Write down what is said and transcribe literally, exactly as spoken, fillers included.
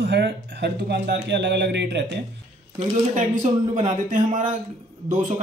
हर हर दुकानदार के अलग अलग रेट रहते हैं, क्योंकि दोस्तों टेक्नीशियन उल्लू बना देते हैं हमारा दो सौ का।